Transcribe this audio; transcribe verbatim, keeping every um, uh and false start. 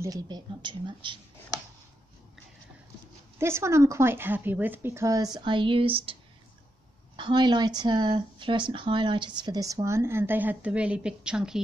Little bit, not too much. This one I'm quite happy with because I used highlighter, fluorescent highlighters for this one, and they had the really big chunky